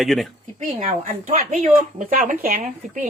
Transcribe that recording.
อยู่นี่ สิปิ้งเอา อันทอดไม่อยู่ มื้อเช้ามันแข็ง สิปิ้ง